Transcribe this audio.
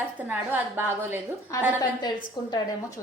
చేస్తున్నాడు, అది బాగోలేదు. అది తను తెలుసుకుంటాడేమో.